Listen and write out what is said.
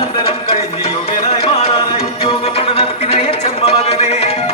കഴിഞ്ഞ് യോഗ്യനായി മാറാനായി ഉദ്യോഗ പഠനത്തിനയച്ചമ്മ മകനെ.